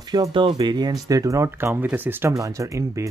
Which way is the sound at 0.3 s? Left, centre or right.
Right.